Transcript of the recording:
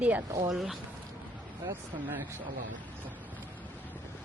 At all. That's the max allowed.